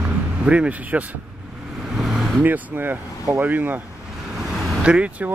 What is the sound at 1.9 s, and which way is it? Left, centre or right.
Vehicle, centre.